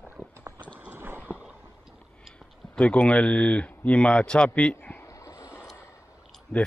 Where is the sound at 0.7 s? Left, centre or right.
Right.